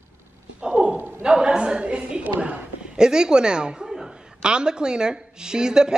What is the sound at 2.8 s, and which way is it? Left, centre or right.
A man's voice, centre.